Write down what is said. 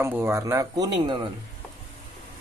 Berwarna kuning teman-teman.